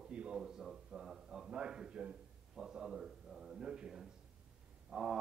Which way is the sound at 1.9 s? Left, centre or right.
Right.